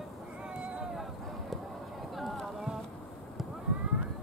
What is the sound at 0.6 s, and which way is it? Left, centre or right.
Boat, right.